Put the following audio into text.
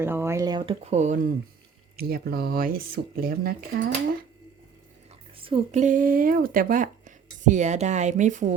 ร้อยแล้วทุกคน เรียบร้อยสุกแล้วนะคะ สุกแล้วแต่ว่าเสียดายไม่ฟู